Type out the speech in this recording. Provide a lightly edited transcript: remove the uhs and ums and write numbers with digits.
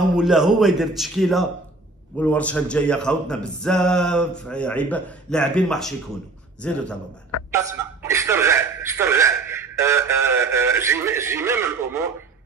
ولا هو يدير تشكيله. والورشه الجاية خاوتنا بزاف لاعبين ما حش يكونوا. زيدوا تابعوا معنا. اسمع، استرجع زمام الأمور.